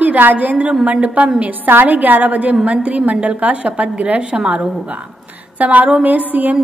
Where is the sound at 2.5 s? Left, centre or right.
Right.